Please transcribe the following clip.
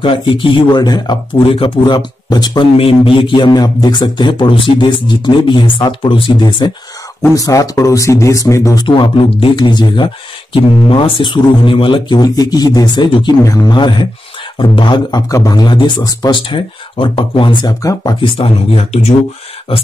का एक ही वर्ड है। आप पूरे का पूरा बचपन में एमबीए किया में आप देख सकते हैं, पड़ोसी देश जितने भी हैं, 7 पड़ोसी देश हैं, उन 7 पड़ोसी देश में दोस्तों आप लोग देख लीजिएगा कि मां से शुरू होने वाला केवल एक ही देश है जो कि म्यांमार है, और बाघ आपका बांग्लादेश स्पष्ट है, और पकवान से आपका पाकिस्तान हो गया। तो जो